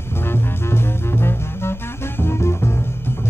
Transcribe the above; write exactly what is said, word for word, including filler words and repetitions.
(no speech)